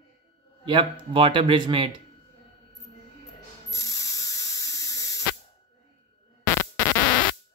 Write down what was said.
Yep, water bridge made.